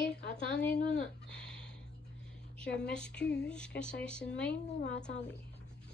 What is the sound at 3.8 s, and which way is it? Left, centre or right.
Speech, centre.